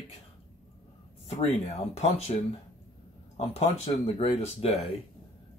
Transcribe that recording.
Three now. I'm punching the greatest day.